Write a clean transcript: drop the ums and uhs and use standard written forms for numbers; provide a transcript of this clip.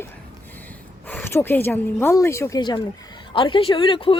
Uf, çok heyecanlıyım. Vallahi çok heyecanlıyım. Arkadaşlar öyle.